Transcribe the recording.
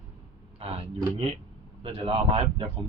อยู่อย่างนี้แล้วเดี๋ยวเราเอาไม้เดี๋ยวผม